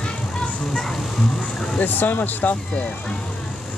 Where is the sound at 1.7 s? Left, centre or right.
Left.